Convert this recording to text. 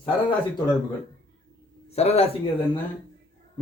சரராசி தொடர்புகள். சரராசிங்கிறது என்ன?